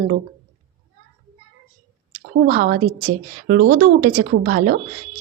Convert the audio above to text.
খুব হাওয়া দিচ্ছে, রোদও উঠেছে খুব ভালো।